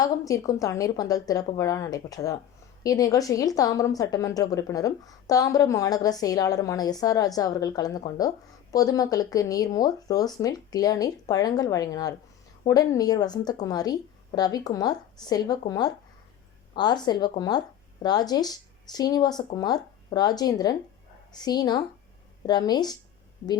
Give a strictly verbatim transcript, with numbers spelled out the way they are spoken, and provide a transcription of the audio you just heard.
தாகம் தீர்க்கும் தண்ணீர் பந்தல் திறப்பு விழா நடைபெற்றது. இந்நிகழ்ச்சியில் தாம்பரம் சட்டமன்ற உறுப்பினரும் தாம்பரம் மாநகர செயலாளருமான எஸ் ஆர் ராஜா அவர்கள் கலந்து கொண்டு பொதுமக்களுக்கு நீர்மோர், ரோஸ் மில்க், இளநீர், பழங்கள் வழங்கினார். உடன் mayor Vasanthakumari, Ravikumar, Selvakumar, R Selvakumar, Rajesh, Srinivasakumar, Rajendran, சீனா, ரமேஷ்.